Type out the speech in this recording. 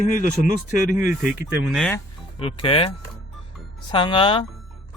휠도 전동 스티어링 휠 돼 있기 때문에 이렇게 상하.